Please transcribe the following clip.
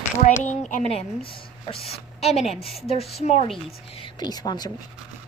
Breading M&M's, or M&M's, they're Smarties. Please sponsor me.